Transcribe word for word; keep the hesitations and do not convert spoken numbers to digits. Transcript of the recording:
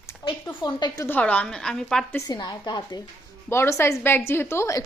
একটু ফোনটা একটু ধরো, আমি আমি পারতেছি না একা হাতে, বড় সাইজ ব্যাগ যেহেতু।